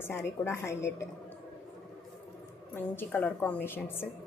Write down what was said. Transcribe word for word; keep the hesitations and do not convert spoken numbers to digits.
శారీ కూడా హైలైట్, మంచి colour combinations.